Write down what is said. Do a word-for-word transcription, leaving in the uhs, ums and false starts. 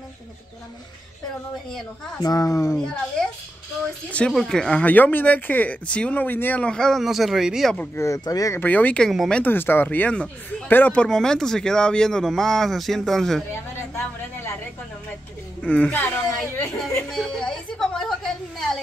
Me tocó la mano, pero no venía enojada. No. A la vez, todo es Sí, porque ajá, yo miré que si uno venía enojado no se reiría, porque está bien, pero yo vi que en momentos se estaba riendo, sí. Pero por momentos se quedaba viendo nomás, así entonces. Pero ya me estaba muriendo en la red cuando me trincaron ahí. Me, me, ahí sí, como dijo que él me